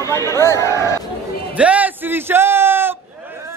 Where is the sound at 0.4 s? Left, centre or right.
Centre.